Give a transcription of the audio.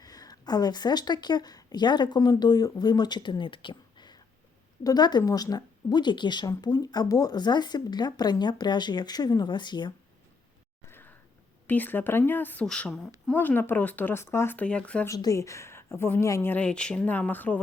Але все ж таки я рекомендую вимочити нитки. Додати можна будь-який шампунь або засіб для прання пряжі, якщо він у вас є. Після прання сушимо. Можна просто розкласти, як завжди, вовняні речі на махровий.